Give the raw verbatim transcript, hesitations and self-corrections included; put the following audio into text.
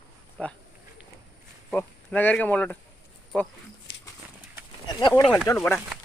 വാ, പോ, എന്നാ കയറിക്കോ മുകളിലോട്ട് പോ. എന്നെ കൂടെ വലിച്ചോണ്ട് പോടാ.